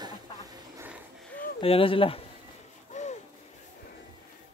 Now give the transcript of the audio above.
Ayan na sila.